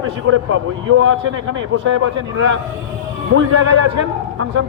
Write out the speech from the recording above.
বেশি করে পাবো। ইও আছেন এখানে, এফও সাহেব আছেন, এনারা মূল জায়গায় আছেন ফাংশন।